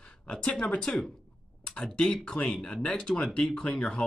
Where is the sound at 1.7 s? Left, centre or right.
Left.